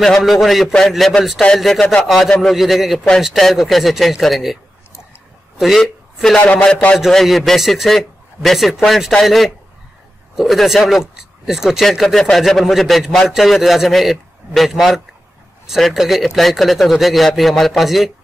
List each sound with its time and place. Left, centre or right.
0.2 s a man's voice: centre
5.8 s speech: centre
6.4 s a man's voice: left
7.1 s a man's voice: centre